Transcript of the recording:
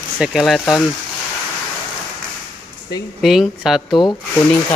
Skeleton pink 1, kuning.